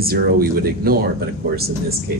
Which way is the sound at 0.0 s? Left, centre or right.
Right.